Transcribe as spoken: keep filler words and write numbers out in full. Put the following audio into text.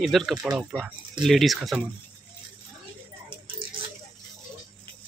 इधर कपड़ा उपड़ा लेडीज का सामान।